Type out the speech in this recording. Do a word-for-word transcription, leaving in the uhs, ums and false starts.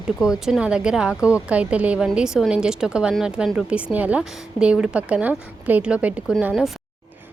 పెట్టుకోవచ్చు. నా దగ్గర ఆకు ఒక్క అయితే లేవండి. సో నేను జస్ట్ ఒక one not one రూపీస్ని అలా దేవుడి పక్కన ప్లేట్లో పెట్టుకున్నాను.